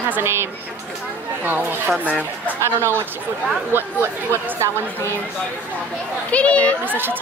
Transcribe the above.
Has a name. Oh, what's that name? I don't know what's that one's name. Katie! There's such a